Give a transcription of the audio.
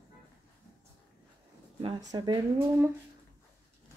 Master bedroom.